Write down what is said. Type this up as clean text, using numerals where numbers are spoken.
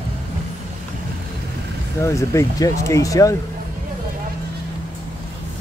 There is a big jet ski show.